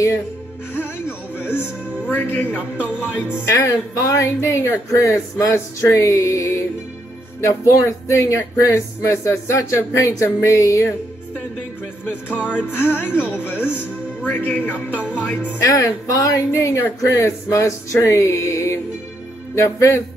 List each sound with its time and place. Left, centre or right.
2.0 s speech: left
2.5 s speech: centre
3.5 s speech: left
4.4 s speech: left
12.3 s speech: right
12.6 s speech: left
13.1 s speech: centre
13.7 s speech: left
15.0 s speech: centre
15.7 s speech: left